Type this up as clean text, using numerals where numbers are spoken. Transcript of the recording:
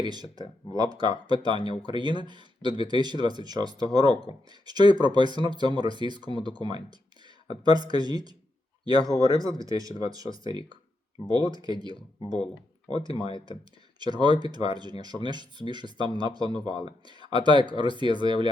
Вирішити в лапках питання України до 2026 року, що і прописано в цьому російському документі. А тепер скажіть, я говорив за 2026 рік. Було таке діло? Було. От і маєте чергове підтвердження, що вони собі щось там напланували. А так як Росія заявляє,